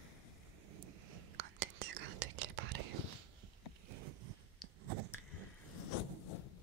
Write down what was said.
컨텐츠가 되길 바래요.